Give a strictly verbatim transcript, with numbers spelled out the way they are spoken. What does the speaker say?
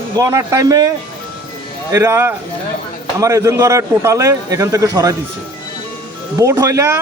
গনার টাইমে এরা আমার এজেন্ট ঘরের টোটালে এখান থেকে সরাই দিচ্ছে। ভোট হইলে।